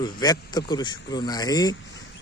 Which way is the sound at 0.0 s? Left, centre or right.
Centre.